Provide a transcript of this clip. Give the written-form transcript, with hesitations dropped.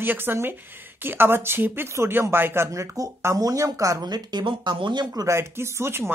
reaction में कि अवक्षेपित sodium bicarbonate को अमोनियम कार्बोनेट एवं अमोनियम क्लोराइड की सूक्ष्म